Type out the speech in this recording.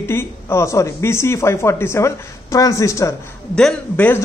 BC547 transistor. Then based